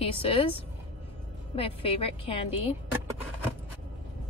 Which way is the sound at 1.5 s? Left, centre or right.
Centre.